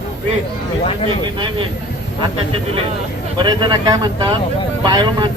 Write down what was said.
Veg म्हणजे हे नाही व्हेज, आताचे दिले. बरेच जण काय म्हणतात, बायो.